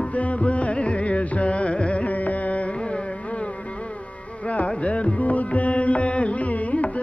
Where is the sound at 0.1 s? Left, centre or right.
Left.